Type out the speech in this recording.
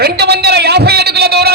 250 అడుగుల దూరాన్ని.